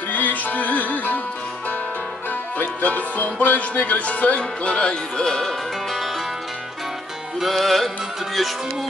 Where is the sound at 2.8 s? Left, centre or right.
Left.